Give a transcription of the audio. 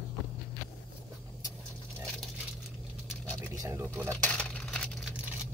Yan. Mabilis ang luto na.